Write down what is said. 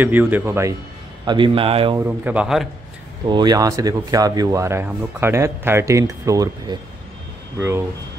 View देखो भाई, अभी मैं आया हूँ रूम के बाहर, तो यहाँ से देखो क्या व्यू आ रहा है। हम लोग खड़े हैं 13th floor पे ब्रो।